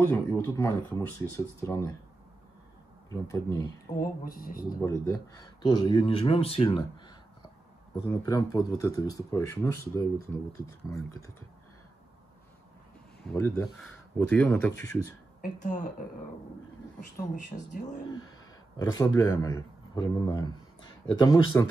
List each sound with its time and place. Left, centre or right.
0.1 s speech: centre
3.1 s speech: centre
3.9 s speech: left
4.7 s speech: centre
13.2 s speech: centre
15.4 s speech: left
17.6 s speech: left
18.8 s speech: centre